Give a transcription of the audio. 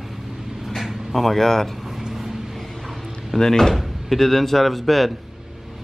Oh my God. And then he did the inside of his bed.